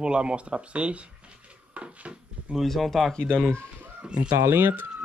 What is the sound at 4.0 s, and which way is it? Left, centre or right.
Speech, right.